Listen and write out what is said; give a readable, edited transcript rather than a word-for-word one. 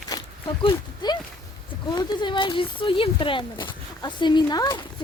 Факультатив — це коли ти займаєшся зі своїм тренером, а семінар — це